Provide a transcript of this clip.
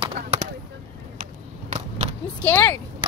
I'm scared.